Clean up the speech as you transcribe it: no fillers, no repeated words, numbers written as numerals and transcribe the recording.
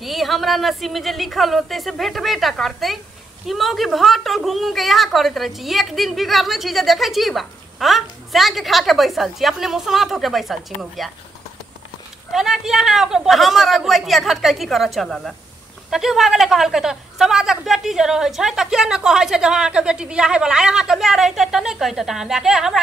ई हमरा नसीब में जे लिखल होतै से भेटबे टा करतै। ई मौगी भर टोल घूम घूम के इएह करैत रहै छी, एक दिन बिगड़ने छी जे देखै छी बा। हाँ सैं के खा के बैसल छी, अपने मुसमात होके बैसल छी मौगिया। एना किया अहाँ ओकरो बोलै हमर अगुआइतिया खटकैती करऽ चलल। तऽ की भऽ गेलै कहलकै तऽ समाजक बेटी जे रहै छै तऽ के ने कहै छै जे अहाँके बेटी बियाहे वाला, अहाँके माय रहितै तऽ नहि कहितै तऽ अहाँ मायके हमरा।